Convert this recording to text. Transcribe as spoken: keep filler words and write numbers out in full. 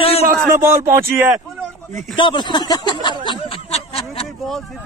Box में ball पहुंची है।